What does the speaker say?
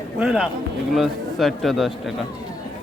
এগুলো 4টা 10 টাকা।